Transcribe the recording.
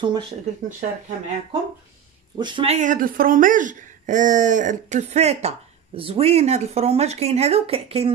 نتوما قلت نشاركها معاكم. وشفت معايا هاد الفروماج التلفيطه زوين هاد الفروماج، كاين هذا وكاين.